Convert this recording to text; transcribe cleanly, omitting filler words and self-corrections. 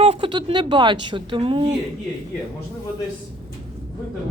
Тут не бачу, тому. Є. Можливо, десь витерли.